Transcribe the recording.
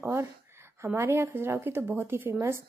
और हमारे यहाँ खजुराहो की तो बहुत ही फेमस।